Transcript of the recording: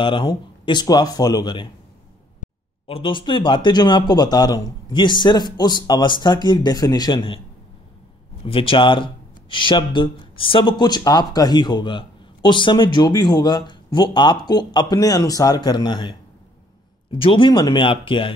रहा हूं, इसको आप फॉलो करें। और दोस्तों, ये बातें जो मैं आपको बता रहा हूं ये सिर्फ उस अवस्था की एक डेफिनेशन है। विचार, शब्द, सब कुछ आपका ही होगा। उस समय जो भी होगा वो आपको अपने अनुसार करना है, जो भी मन में आपके आए।